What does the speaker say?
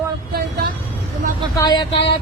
वळखता, माका काय काय.